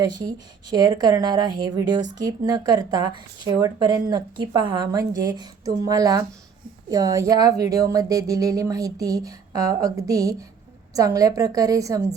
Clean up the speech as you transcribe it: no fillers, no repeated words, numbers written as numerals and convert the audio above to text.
तुमच्याशी शेअर करणार आहे. व्हिडिओ स्किप न करता शेवटपर्यंत नक्की पहा, म्हणजे तुम्हाला या व्हिडिओमध्ये दिलेली माहिती अगदी चांगल्या प्रकारे समजेल.